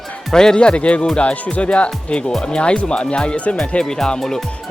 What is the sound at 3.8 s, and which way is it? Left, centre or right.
Speech, centre.